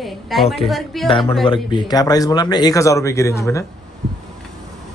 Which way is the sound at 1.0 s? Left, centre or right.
Centre.